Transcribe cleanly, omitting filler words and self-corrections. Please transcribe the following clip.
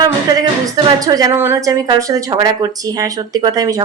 মুখটা দেখে বুঝতে পারছো যেন মনে হচ্ছে আমি কারোর সাথে ঝগড়া করছি। হ্যাঁ, সত্যি কথা, আমি।